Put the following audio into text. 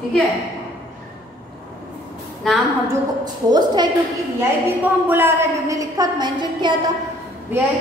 ठीक है, नाम हम जो होस्ट है, क्योंकि वीआईपी को हम बुला रहे हैं, हमने लिखा, मेंशन किया था। वीआईपी।